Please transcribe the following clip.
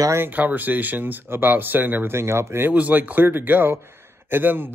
Giant conversations about setting everything up, and it was like clear to go. And then